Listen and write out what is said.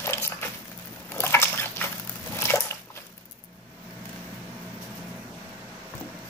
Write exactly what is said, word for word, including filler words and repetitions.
(no speech)